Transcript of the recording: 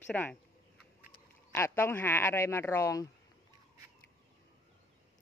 ซะหน่อย ต้องหาอะไรมารอง